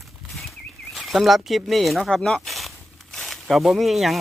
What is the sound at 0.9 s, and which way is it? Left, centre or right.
Speech, centre.